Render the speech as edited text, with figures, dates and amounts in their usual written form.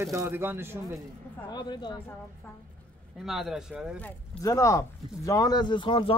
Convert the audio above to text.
دادگاه نشون بدیم. این مدرسه آره. جناب جان عزیز خان.